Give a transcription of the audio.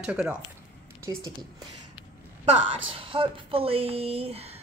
Took it off. Too sticky. But hopefully